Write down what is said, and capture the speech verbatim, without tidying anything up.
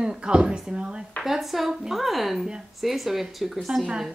Called Christy my whole life. That's so Yeah. fun. Yeah. See, so we have two Christinas.